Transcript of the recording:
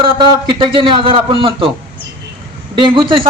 आता कीटकजन्य आजार आपण म्हणतो, डेंग्यूचे.